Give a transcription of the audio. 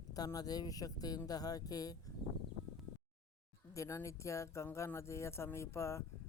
ತನ್ನ ದೈವಿಶಕ್ತಿಯಿಂದ ಆಕೆ ದಿನನಿತ್ಯ ಗಂಗಾ ನದಿಯ ಸಮೀಪ.